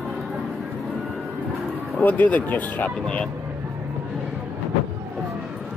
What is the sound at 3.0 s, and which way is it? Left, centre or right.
Speech, centre.